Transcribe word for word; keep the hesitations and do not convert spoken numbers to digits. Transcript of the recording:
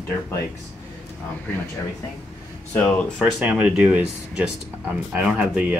Dirt bikes, um, pretty much everything. So the first thing I'm gonna do is just, um, I don't have the